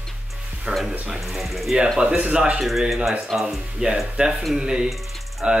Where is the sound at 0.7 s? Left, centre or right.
Right.